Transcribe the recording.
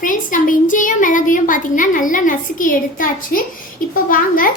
Friends, நம்ம இஞ்சியும் மிளகையும் பார்த்திங்கன்னா நல்லா நசுக்கி எடுத்தாச்சு. இப்போ வாங்க.